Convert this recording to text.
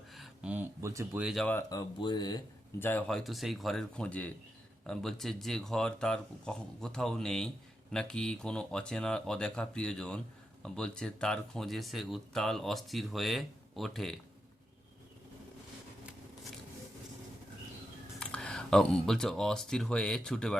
বলছে বয়ে যায় হয়তো সেই ঘরের খোঁজে। বলছে যে ঘর তার কোথাও নেই, নাকি কোনো অচেনা অদেখা প্রিয়জন। বলছে তার খোঁজে সে উত্তাল অস্থির হয়ে ওঠে। বলছে অস্থির হয়ে ছুটে।